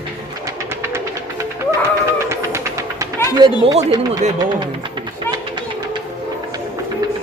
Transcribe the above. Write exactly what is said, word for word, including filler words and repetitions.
이 애들 먹어도 되는 거죠? 네, 먹어도 되는 초콜릿.